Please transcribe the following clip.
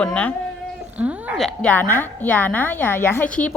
นนะ อย่านะ อย่านะ อย่าให้ชี้